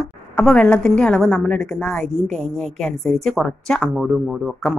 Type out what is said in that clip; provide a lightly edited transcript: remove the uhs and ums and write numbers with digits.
അപ്പോൾ വെള്ളത്തിന്റെ അളവ് നമ്മളെടുക്കുന്ന അരിയും തേങ്ങയൊക്കെ അനുസരിച്ച് കുറച്ച് അങ്ങോട്ടും ഇങ്ങോട്ടും ഒക്കെ.